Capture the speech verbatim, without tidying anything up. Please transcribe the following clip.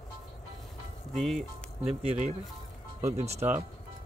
Die nimmt die Rebe und den Stab.